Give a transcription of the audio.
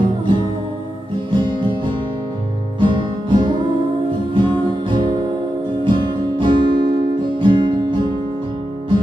(no speech)